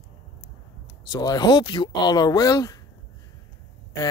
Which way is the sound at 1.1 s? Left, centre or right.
Centre.